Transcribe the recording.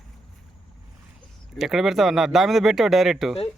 ఎక్కడ పెడతావు అన్న? దాని మీద పెట్టావు డైరెక్ట్.